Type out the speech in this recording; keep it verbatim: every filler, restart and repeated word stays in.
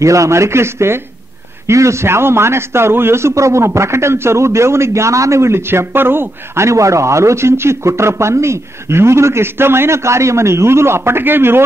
ఇలా నరికేస్తే వీళ్ళు సేవ మానేస్తారు, యేసుప్రభును ప్రకటించరు, దేవుని జ్ఞానాన్ని వీళ్ళు చెప్పరు అని వాడు ఆలోచించి కుట్ర పన్ని యూదులకు ఇష్టమైన కార్యమని యూదులు అప్పటికే విరో